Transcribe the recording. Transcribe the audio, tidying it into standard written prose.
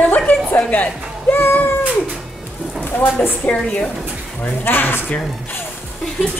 You're looking so good. Yay! I wanted to scare you. Why are you trying to scare me?